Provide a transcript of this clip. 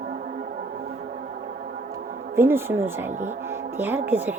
Venüs'ün özelliği diğer gezegen.